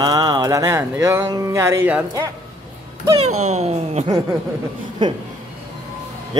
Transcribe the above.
Ah, wala na yan. Yung nangyari yan.